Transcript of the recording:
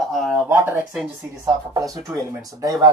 Water exchange series of +2 elements.